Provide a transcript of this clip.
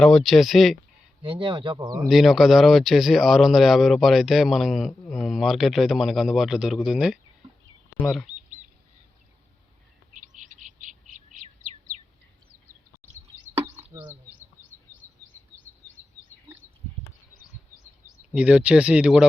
వచ్చేసి దీని యొక్క ధర వచ్చేసి 650 రూపాయలు అయితే మనం మార్కెట్లో అయితే మనకు అందుబాటులో దొరుకుతుంది. మరి ఇది వచ్చేసి ఇది కూడా.